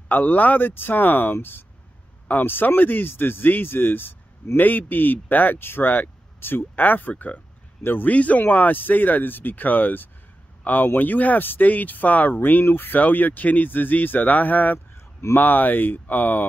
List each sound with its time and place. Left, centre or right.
0.1 s speech: left
8.1 s speech: left